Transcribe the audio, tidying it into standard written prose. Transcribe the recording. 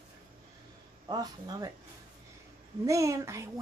Oh, I love it. And then I